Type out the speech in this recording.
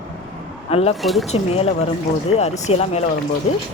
நல்லா கொதித்து மேலே வரும்போது, அரிசியெல்லாம் மேலே வரும்போது.